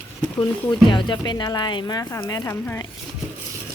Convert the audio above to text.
คุณครูแจ๋วจะเป็นอะไรมาค่ะแม่ทำให้